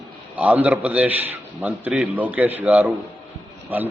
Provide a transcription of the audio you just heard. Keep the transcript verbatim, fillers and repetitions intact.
ఆంధ్రప్రదేశ్ మంత్రి లోకేష్ గారు.